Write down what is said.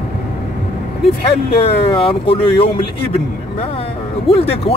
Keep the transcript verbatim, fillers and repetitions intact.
يعني فحال نقولوا يوم الابن، ولدك.